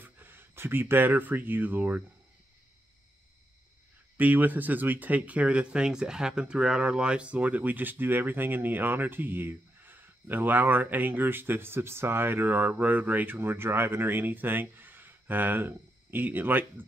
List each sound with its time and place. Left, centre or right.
0.0 s speech: right
4.2 s speech: right